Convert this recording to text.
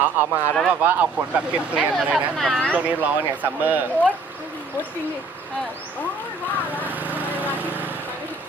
เอามาแล้วแบบว่าเอาขนแบบเกรียนๆมาเลยนะแบบช่วงนี้ร้อนไง summer พุทธ พุทธจริงดิ เออ โอ้ยว่าแล้วทำไมวันที่ไปไม่ถึง